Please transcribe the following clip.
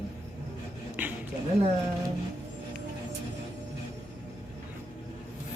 Diyan na lang.